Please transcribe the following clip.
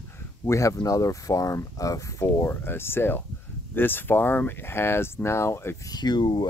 We have another farm for sale. This farm has now a few